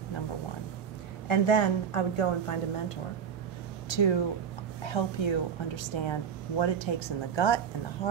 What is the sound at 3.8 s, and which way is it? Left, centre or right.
A woman's voice, left.